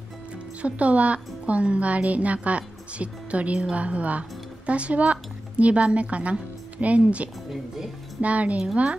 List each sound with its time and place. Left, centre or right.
0.6 s a woman's voice: right